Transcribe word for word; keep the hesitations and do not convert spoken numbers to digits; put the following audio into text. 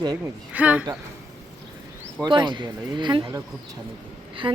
आहे का म्हणजे हा. पोयटा पोयटा म्हणते याला. हे झाडं खूप छान आहेत. हा.